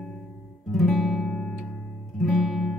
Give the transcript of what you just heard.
(no speech)